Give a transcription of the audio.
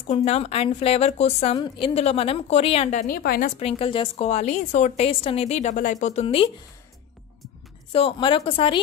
చేసుకుంటున్నాం. And flavour కోసం ఇందులో మనం కొరియాండర్ని పైన స్ప్రింకిల్ చేసుకోవాలి. సో టేస్ట్ అనేది డబుల్ అయిపోతుంది. సో మరొకసారి.